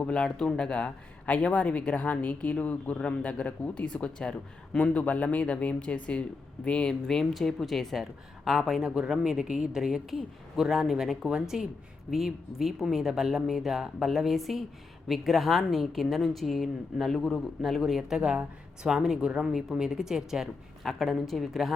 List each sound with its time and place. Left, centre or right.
0.0 s speech: centre
7.1 s a woman's voice: centre
18.2 s speech: centre
20.8 s a woman's voice: centre